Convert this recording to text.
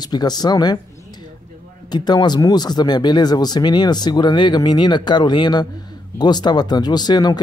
Explicação, né? Que estão as músicas também, beleza, você menina, Segura Nega, Menina Carolina, Gostava Tanto de Você, Não.